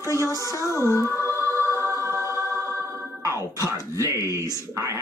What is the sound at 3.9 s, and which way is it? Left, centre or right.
Speech, right.